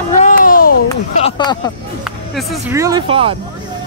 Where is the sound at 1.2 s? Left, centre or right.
Centre.